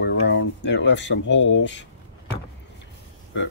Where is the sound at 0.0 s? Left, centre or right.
Left.